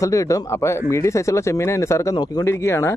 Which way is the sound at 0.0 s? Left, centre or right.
Left.